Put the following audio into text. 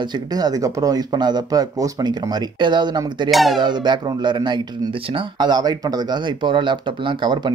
வச்சுக்கிட்டு அதுக்கப்புறம் use பண்ணாதப்ப close பண்ணிக்கிற மாதிரி, ஏதாவது நமக்கு தெரியாமல் ஏதாவது பேக்ரவுண்டில் ரன் ஆகிட்டு இருந்துச்சுன்னா அதை அவாய்ட் பண்ணுறதுக்காக இப்போ வர லேப்டாப்லாம் கவர் பண்ணி.